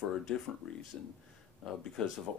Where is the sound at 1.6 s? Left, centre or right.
Centre.